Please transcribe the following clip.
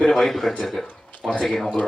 பெரிய வாய்ப்பு கிடைச்சிருக்கு. ஒன்ஸ் அகைன் உங்களோட.